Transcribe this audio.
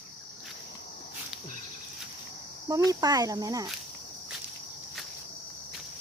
บ่มีป้ายแล้วแม่น่ะ